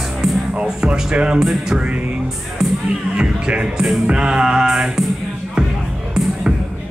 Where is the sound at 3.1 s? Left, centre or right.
Centre.